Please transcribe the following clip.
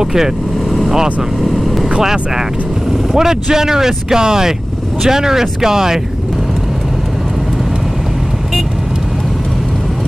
Kid. Awesome. Class act. What a generous guy. Generous guy.